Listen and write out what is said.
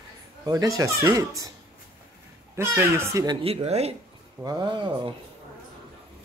Oh, that's your seat. That's where you sit and eat, right? Wow.